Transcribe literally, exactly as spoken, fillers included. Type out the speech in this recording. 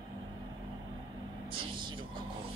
慈悲の心。